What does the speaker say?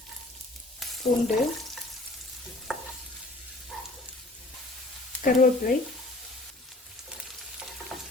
பூண்டு, கருவேப்பிலை.